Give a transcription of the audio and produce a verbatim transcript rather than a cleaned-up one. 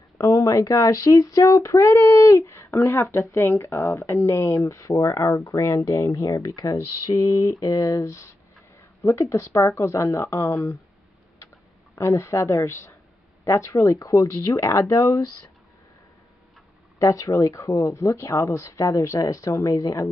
Oh my gosh, she's so pretty. I'm gonna have to think of a name for our Grandame here because she is, look at the sparkles on the, um, on the feathers. That's really cool. Did you add those? That's really cool. Look at all those feathers. That is so amazing. I